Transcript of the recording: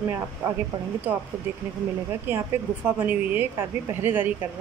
में आप आगे पढ़ेंगे तो आपको देखने को मिलेगा कि यहाँ पे गुफा बनी हुई है, एक आदमी पहरेदारी कर रहा है।